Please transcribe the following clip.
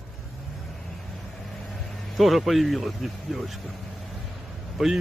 Тоже появилась девочка.